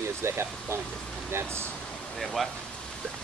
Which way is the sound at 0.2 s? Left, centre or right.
Right.